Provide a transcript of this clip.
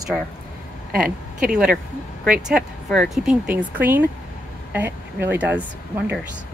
Dryer. And kitty litter, great tip for keeping things clean. It really does wonders.